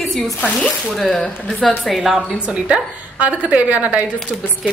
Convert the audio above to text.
Use பண்ணி ஒரு dessert செய்யலாம் அப்படின்னு சொல்லிட்டு அதுக்கு தேவையான டைஜஸ்டிவ் பிஸ்கெட்.